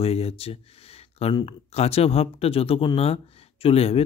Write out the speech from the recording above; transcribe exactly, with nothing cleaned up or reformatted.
হয়ে যাচ্ছে, কারণ কাঁচা ভাবটা যতক্ষণ না চলে যাবে।